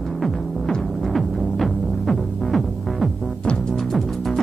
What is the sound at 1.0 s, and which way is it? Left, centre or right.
Music, centre.